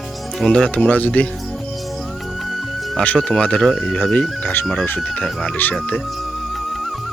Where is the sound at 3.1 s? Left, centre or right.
Centre.